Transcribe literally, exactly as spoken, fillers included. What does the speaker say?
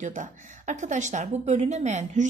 Videoda. Arkadaşlar, bu bölünemeyen hücre